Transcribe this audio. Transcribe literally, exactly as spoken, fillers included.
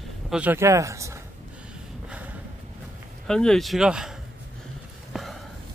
도착했어. 현재 위치가.